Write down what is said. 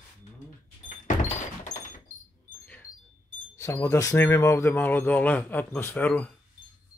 Samo da snimim ovde malo dole atmosferu.